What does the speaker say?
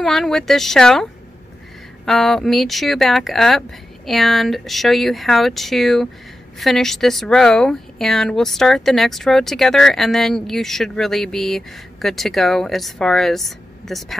On with this shell, I'll meet you back up and show you how to finish this row, and we'll start the next row together, and then you should really be good to go as far as this pattern.